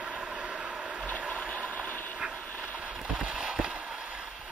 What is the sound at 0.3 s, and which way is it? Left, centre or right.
Vehicle, right.